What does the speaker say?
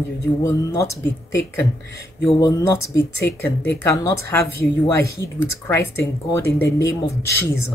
You will not be taken. You will not be taken. They cannot have you. You are hid with Christ in God in the name of Jesus.